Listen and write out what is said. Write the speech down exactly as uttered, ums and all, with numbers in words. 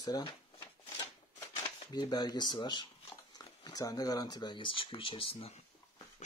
Gösteren bir belgesi var. Bir tane de garanti belgesi çıkıyor içerisinden.